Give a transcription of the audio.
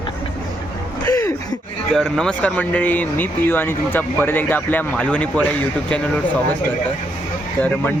तर नमस्कार मंडळी, मी पियू आणि तुमचा परत एकदा आपल्या मालवणी पोरा यूट्यूब चॅनलवर स्वागत करतो. तर मंडळी.